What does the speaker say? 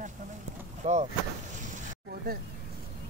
To.